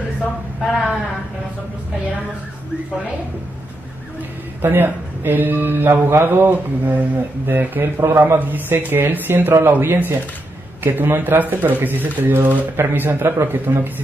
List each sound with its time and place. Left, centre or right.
4.6 s speech: right